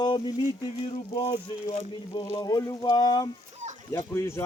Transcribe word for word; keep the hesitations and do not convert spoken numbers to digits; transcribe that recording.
Імійте віру Божию, амінь, бо глаголю вам, якої.